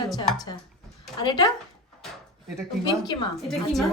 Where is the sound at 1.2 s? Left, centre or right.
Centre.